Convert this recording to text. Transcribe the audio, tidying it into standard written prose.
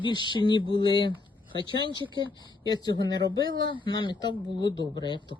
Більш щільні були качанчики. Я цього не робила, нам і так було добре, як то.